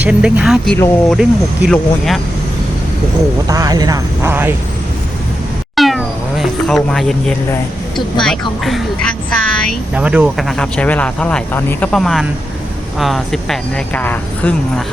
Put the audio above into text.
เช่นเด้ง 5 กิโลเด้ง 6 กิโลอย่างเงี้ย โอ้โห ตายเลยนะ ตาย โอ้ยเข้ามาเย็นๆเลย จุดหมายของคุณอยู่ทางซ้าย เดี๋ยวมาดูกันนะครับ ใช้เวลาเท่าไหร่ตอนนี้ก็ประมาณ18นาฬิกาครึ่งนะ